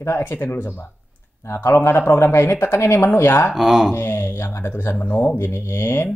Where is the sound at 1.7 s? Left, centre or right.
Left.